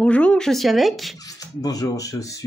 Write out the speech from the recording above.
Bonjour, je suis avec. Bonjour, je suis